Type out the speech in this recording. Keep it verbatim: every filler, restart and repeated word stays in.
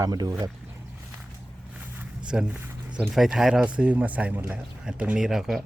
มาดูครับ ส่วนส่วนไฟท้ายเราซื้อมาใส่หมดแล้วอ่ะตรงนี้เราก็